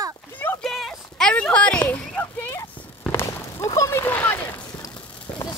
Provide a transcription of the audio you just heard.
Do your dance. Everybody. Do your dance. Record me doing my dance.